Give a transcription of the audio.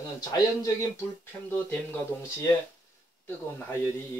자연적인 불편도 됨과 동시에 뜨거운 하열이.